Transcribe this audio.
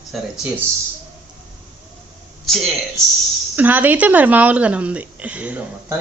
సరే, cheers cheers. నాదైతే మరి మామూలుగానే ఉంది. ఏదో మొత్తానికి.